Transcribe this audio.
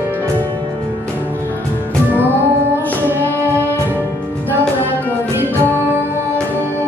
Може, далеко від дому.